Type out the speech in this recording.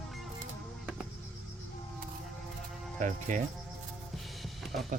자, 이렇게 깎아.